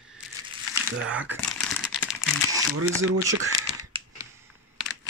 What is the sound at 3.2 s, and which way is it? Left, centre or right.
Camera, centre.